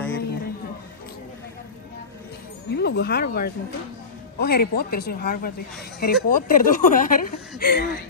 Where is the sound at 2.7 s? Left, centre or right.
Left.